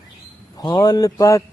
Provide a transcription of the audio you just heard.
ফল পাক।